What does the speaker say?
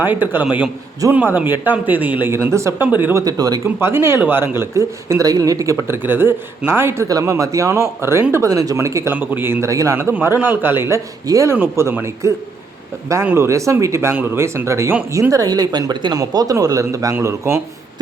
ஞாயிற்றுக்கிழமையும் ஜூன் மாதம் 8ஆம் தேதியில இருந்து செப்டம்பர் 28 வரைக்கும் 17 வாரங்களுக்கு இந்த ரயில் நீட்டிக்கப்பட்டிருக்கிறது. ஞாயிற்றுக்கிழமை மத்தியானம் 2:15 மணிக்கு கிளம்பக்கூடிய இந்த ரயிலானது மறுநாள் காலையில் 7:30 மணிக்கு பெங்களூர் SMVT பெங்களூருவை சென்றடையும். இந்த ரயிலை பயன்படுத்தி நம்ம போத்தனூர்லேருந்து பெங்களூருக்கும்,